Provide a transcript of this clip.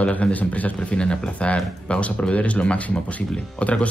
Las grandes empresas prefieren aplazar pagos a proveedores lo máximo posible. Otra cosa